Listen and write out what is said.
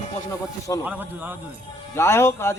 প্রশ্ন করছি শোনো। যাই হোক, আজ।